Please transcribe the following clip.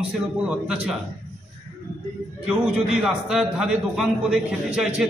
মানুষের ওপর অত্যাচার। কেউ যদি রাস্তার ধারে দোকান করে খেতে চাইছে।